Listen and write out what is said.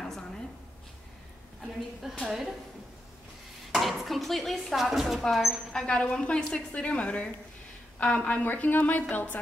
On it. Underneath the hood. It's completely stock so far. I've got a 1.6 liter motor. I'm working on my belts.